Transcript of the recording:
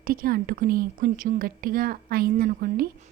అంటుకుని కొంచెం గట్టిగా అయిందనుకోండి.